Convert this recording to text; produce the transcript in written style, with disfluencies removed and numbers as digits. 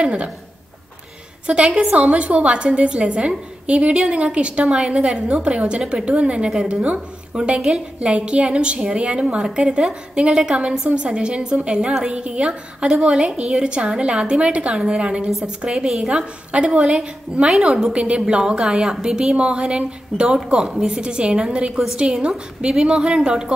വരുന്നത്. So thank you so much for watching this lesson. ഈ video നിങ്ങൾക്ക് ഇഷ്ടമായെന്ന് കരുതുന്നു, പ്രയോജനപ്പെട്ടു എന്ന് തന്നെ കരുതുന്നു. ഉണ്ടെങ്കിൽ ലൈക്ക് ചെയ്യാനും ഷെയർ ചെയ്യാനും മറക്കരുത്. നിങ്ങളുടെ കമൻസും സജഷൻസും എല്ലാം അറിയിക്കുക. അതുപോലെ ഈ ഒരു ചാനൽ ആദ്യമായിട്ട് കാണുന്നവരാണെങ്കിൽ സബ്സ്ക്രൈബ് ചെയ്യുക. അതുപോലെ മൈ നോട്ട്ബുക്കിന്റെ ബ്ലോഗായ bibimohanan.com visit ചെയ്യണമെന്ന് റിക്വസ്റ്റ് ചെയ്യുന്നു. bibimohanan.com.